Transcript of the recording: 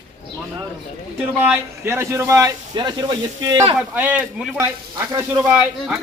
रुपये, 1300 रुपये, 1300 रुपये SP आहे मुली, 1100 रुपये.